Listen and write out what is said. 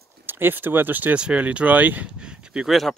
If the weather stays fairly dry, it'll be a great opportunity.